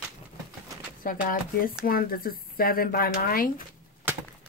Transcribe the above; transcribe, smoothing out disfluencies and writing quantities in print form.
So I got this one. This is 7 by 9.